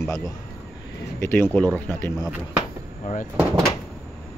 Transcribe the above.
Bago. Ito yung color natin, mga bro. Alright.